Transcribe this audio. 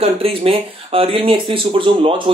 Countries में Realme X3 Super Zoom launch हो।